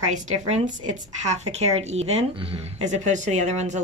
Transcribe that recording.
Price difference. It's half a carat even, as opposed to the other one's a